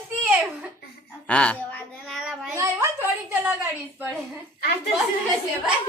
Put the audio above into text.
હા. નહીં હો, થોડીક તો લગાડવી જ પડે. આ તો બસ છે ભાઈ.